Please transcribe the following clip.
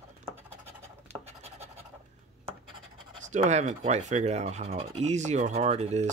Still haven't quite figured out how easy or hard it is